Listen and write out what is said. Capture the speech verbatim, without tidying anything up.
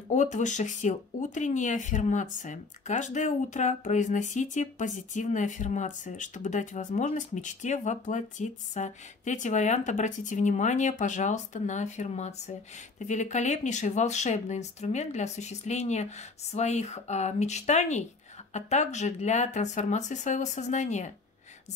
От высших сил. Утренние аффирмации. Каждое утро произносите позитивные аффирмации, чтобы дать возможность мечте воплотиться. Третий вариант. Обратите внимание, пожалуйста, на аффирмации. Это великолепнейший волшебный инструмент для осуществления своих а, мечтаний, а также для трансформации своего сознания.